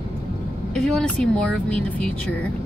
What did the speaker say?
If you want to see more of me in the future,